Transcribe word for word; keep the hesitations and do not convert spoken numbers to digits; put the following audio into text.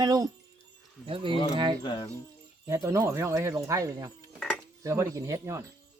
ลุง แล้วมีไง แสง เฮ็ดตัวโน่พี่น้องเอ้ยเฮ็ดลงไผ่ไปเนี่ยเสือพอได้กินเฮ็ดย้อน